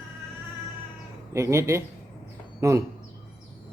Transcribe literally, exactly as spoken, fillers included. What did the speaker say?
อีกนิดดิ นู่น